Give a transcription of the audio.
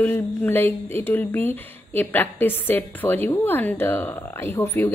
It will be a practice set for you, and I hope you.